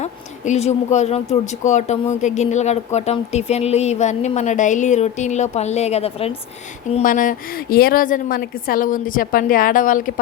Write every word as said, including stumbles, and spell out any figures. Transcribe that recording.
ఇల్లు చుమ్ముకోవడం, తుడుచుకోవటము, ఇంకా గిన్నెలు కడుక్కోవటం, టిఫిన్లు, ఇవన్నీ మన డైలీ రొటీన్లో పనులే కదా ఫ్రెండ్స్. ఇంక మన ఏ రోజున మనకి సెలవు ఉంది చెప్పండి ఆడవాళ్ళకి?